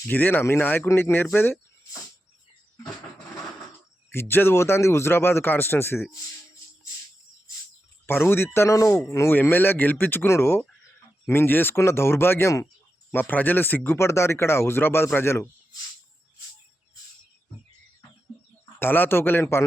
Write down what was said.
ఇదేనా మీ నాయకుడు నీకు నేర్పేది? ఇజ్జత్ పోతుంది హుజురాబాద్ కాన్స్టిట్యున్సీది. పరువు తిత్తాను నువ్వు ఎమ్మెల్యే గెలిపించుకున్నాడు. మేము చేసుకున్న దౌర్భాగ్యం. మా ప్రజలు సిగ్గుపడతారు ఇక్కడ హుజురాబాద్ ప్రజలు. తలా తోకలేని పనులు.